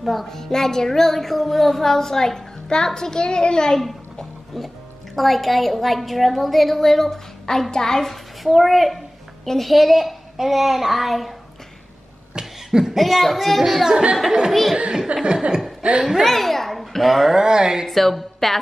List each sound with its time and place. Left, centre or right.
0.0 s a woman's voice: centre
3.8 s music: centre
5.1 s a woman's voice: centre
8.5 s a child's voice: centre
12.4 s cough: centre
12.9 s a woman's voice: centre
15.1 s chuckle: right
16.0 s speech: centre
16.3 s a child's voice: centre
17.4 s speech: centre
17.8 s speech: centre